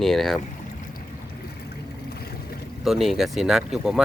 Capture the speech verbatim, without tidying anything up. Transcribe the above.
นี่นะครับ ตัวนี้ก็สิหนักอยู่ประมาณ